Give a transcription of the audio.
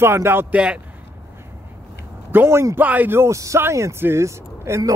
Found out that going by those sciences and